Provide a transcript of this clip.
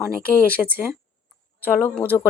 অনেকেই এসেছে। চলো পুজো।